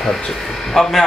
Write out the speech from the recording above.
अब मैं।